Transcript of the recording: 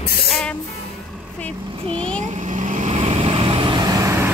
M15.